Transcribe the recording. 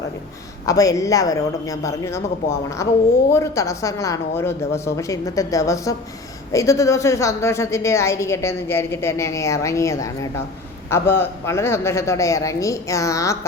പറഞ്ഞു. അപ്പോൾ എല്ലാവരോടും ഞാൻ പറഞ്ഞു നമുക്ക് പോവണം. അപ്പോൾ ഓരോ തടസ്സങ്ങളാണ് ഓരോ ദിവസവും. പക്ഷേ ഇന്നത്തെ ദിവസം ഒരു സന്തോഷത്തിന്റെ ആയിരിക്കട്ടെ എന്ന് വിചാരിച്ചിട്ട് തന്നെ അങ്ങ് ഇറങ്ങിയതാണ് കേട്ടോ. അപ്പോൾ വളരെ സന്തോഷത്തോടെ ഇറങ്ങി. ആ.